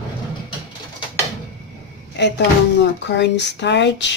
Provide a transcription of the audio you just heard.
Itong cornstarch.